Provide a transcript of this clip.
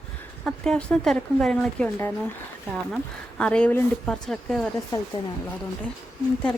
അത്യാവശ്യം തിരക്കും കാര്യങ്ങളൊക്കെ ഉണ്ടായിരുന്നു. കാരണം അറൈവലും ഡിപ്പാർച്ചറൊക്കെ ഓരോ സ്ഥലത്ത് തന്നെയാണല്ലോ. അതുകൊണ്ട് തിരക്ക്.